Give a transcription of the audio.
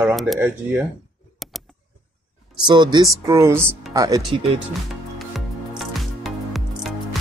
Around the edge here. So these screws are a T30.